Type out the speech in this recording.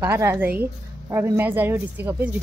बाहर आ जाएगी। और अभी मैं जा रही हूँ डिस्ट्रिक्ट ऑफिस।